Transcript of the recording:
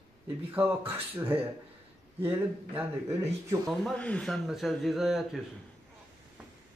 Bir kavak kaç liraya? Diyelim yani öyle hiç yok. Olmaz mı insan mesela cezaya atıyorsun.